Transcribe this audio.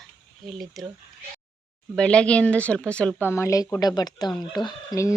ಹೇಳಿದರು. ಬೆಳಗ್ಗೆಯಿಂದ ಸ್ವಲ್ಪ ಸ್ವಲ್ಪ ಮಳೆ ಕೂಡ ಬರ್ತಾ ಉಂಟು. ನಿನ್ನೆ.